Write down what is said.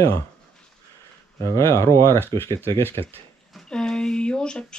Hea. Väga hea, roo äärest kuskilt või keskelt? Joosep.